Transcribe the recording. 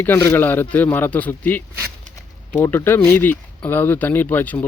கன்றுகளை அறுத்து மரத்தை சுற்றி போட்டுட்டு மீதி, அதாவது தண்ணீர் பாய்ச்சும்.